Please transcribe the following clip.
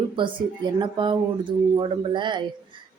பசு, என்னப்பா ஓடுது உன் உடம்புல?